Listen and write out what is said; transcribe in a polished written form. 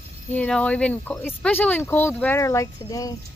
You know, even especially in cold weather like today.